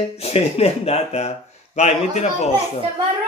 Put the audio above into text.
Se n'è andata. Vai, mettila a posto.